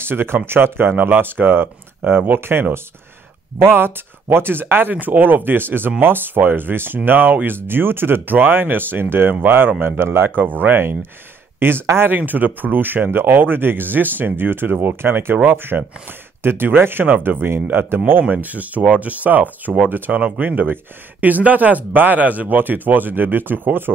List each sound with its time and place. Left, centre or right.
0.0 s speech: right
3.6 s speech: right
10.4 s speech: right
11.8 s speech: right
12.1 s speech: right
17.8 s speech: right
18.3 s speech: right